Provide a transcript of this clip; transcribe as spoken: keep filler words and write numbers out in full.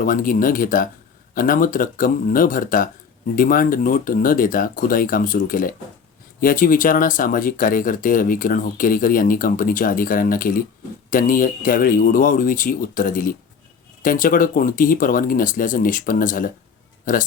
परवानगी न घेता, अनामत रक्कम न भरता, डिमांड नोट न देता खुदाई काम सुरू केलंय. याची विचारणा सामाजिक कार्यकर्ते रविकिरण हुक्केरीकर यांनी कंपनीच्या अधिकाऱ्यांना केली. त्यांनी त्यावेळी उडवाउडवीची उत्तरं दिली. त्यांच्याकडे कोणतीही परवानगी नसल्याचं निष्पन्न झालं.